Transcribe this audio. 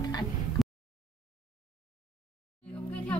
我们可以跳。